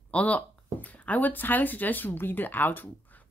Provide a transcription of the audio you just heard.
Also, I would highly suggest you read it out.